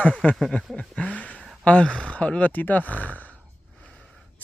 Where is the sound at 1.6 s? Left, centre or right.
Centre.